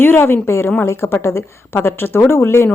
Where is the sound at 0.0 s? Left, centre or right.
Left.